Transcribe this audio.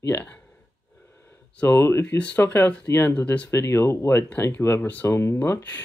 Yeah. So if you stuck out to the end of this video, why, thank you ever so much.